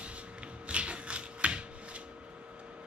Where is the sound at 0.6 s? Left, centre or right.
Right.